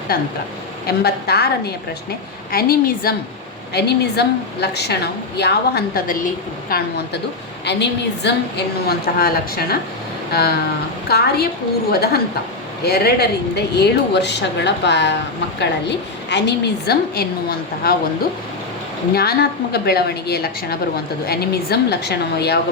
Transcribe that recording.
ತಂತ್ರ. 86ನೆಯ ಪ್ರಶ್ನೆ, ಅನಿಮಿಸಮ್ ಲಕ್ಷಣ ಯಾವ ಹಂತದಲ್ಲಿ ಕಾಣುವಂಥದ್ದು? ಅನಿಮಿಸಮ್ ಎನ್ನುವಂತಹ ಲಕ್ಷಣ ಕಾರ್ಯಪೂರ್ವದ ಹಂತ, 2ರಿಂದ 7 ವರ್ಷಗಳ ಮಕ್ಕಳಲ್ಲಿ ಅನಿಮಿಸಮ್ ಎನ್ನುವಂತಹ ಒಂದು ಜ್ಞಾನಾತ್ಮಕ ಬೆಳವಣಿಗೆಯ ಲಕ್ಷಣ ಬರುವಂಥದ್ದು. ಅನಿಮಿಸಮ್ ಲಕ್ಷಣ ಯಾವಾಗ?